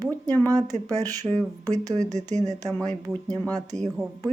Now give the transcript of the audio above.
Майбутня мати першої вбитої дитини та майбутня мати його.